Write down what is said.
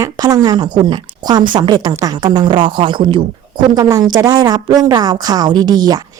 พลังงานของคุณน่ะความสำเร็จต่างๆกำลังรอคอยคุณอยู่ คุณกำลังจะได้รับเรื่องราวข่าวดีๆอ่ะ